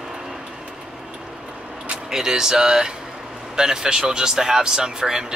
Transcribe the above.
It is beneficial just to have some for him to